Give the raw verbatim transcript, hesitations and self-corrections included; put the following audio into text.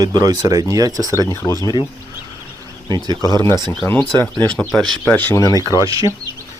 Відбираю середні яйця середніх розмірів. Дивіться, яка гарнесенька. Ну, це, звісно, перші, перші вони найкращі.